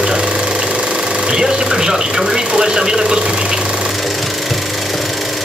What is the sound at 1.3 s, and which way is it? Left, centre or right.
Vehicle, centre.